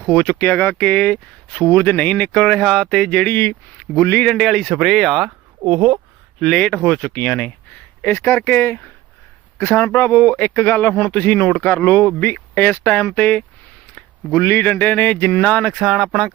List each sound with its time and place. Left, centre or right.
0.1 s speech: left; by 1.6 s centre
1.7 s speech: left
2.5 s speech: centre
3.2 s speech: left
4.4 s speech: centre
5.6 s speech: centre
6.4 s speech: centre
7.2 s speech: left
14.3 s speech: left
14.7 s speech: left
15.6 s speech: centre